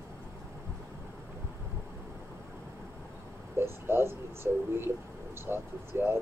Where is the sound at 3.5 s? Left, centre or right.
Right.